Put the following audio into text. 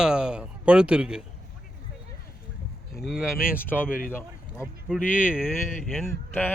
பழுத்து இருக்கு. எல்லாமே ஸ்ட்ராபெரி தான். அப்படியே என்டையர்.